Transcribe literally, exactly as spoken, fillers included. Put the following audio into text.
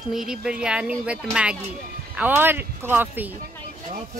Kashmiri biryani with Maggi और coffee.